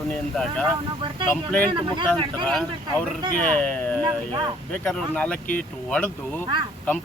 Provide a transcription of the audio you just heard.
ಅಂದಾಗ ಕಂಪ್ಲೇಂಟ್ ಮುಖಾಂತರ ಅವ್ರಿಗೆ ಬೇಕಾದ್ರೆ ನಾಲ್ಕು ಏಟು ಹೊಡೆದು.